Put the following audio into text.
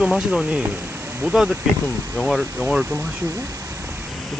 좀 하시더니 못 알아듣게 좀 영어를 좀 하시고.